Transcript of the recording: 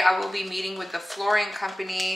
I will be meeting with the flooring company.